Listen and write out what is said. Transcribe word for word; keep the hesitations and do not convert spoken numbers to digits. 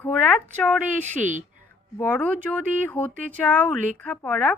ঘোড়া চড়ে সে। বড় যদি হতে চাও লেখাপড়া।